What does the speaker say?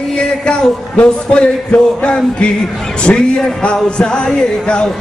Jechał do swojej kochanki, przyjechał, zajechał.